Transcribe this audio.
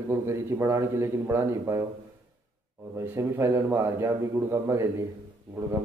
Call करी थी बनाने की, लेकिन बना नहीं पायो। और भाई सेमीफाइनल में हार गया अभी गुड़गामा के लिए। गुड़गामा।